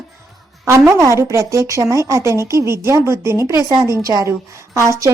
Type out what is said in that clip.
అమ్మవారు ప్రత్యక్షమై అతనికి విద్యాబుద్ధిని ప్రసాదించారు.